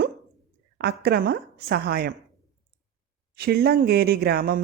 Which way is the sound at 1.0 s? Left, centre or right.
Right.